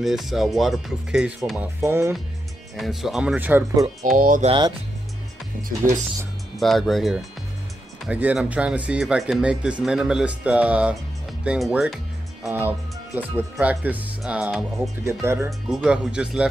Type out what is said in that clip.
This waterproof case for my phone. And so I'm gonna try to put all that into this bag right here. Again, I'm trying to see if I can make this minimalist thing work. Plus with practice, I hope to get better. Guga, who just left.